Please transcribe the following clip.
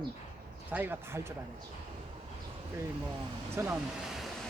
자기가 다 할 줄 알아요. 뭐 저는.